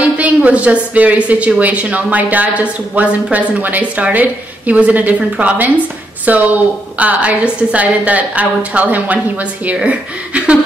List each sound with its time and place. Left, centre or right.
0.0 s a woman's voice: right